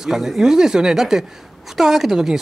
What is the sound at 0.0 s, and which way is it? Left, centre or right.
Speech, centre.